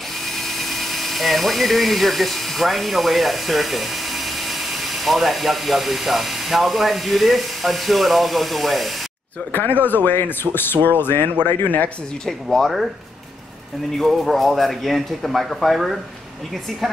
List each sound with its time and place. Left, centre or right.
0.2 s speech: centre
9.5 s speech: left
11.6 s speech: left
12.3 s speech: centre
12.6 s speech: centre
13.9 s speech: centre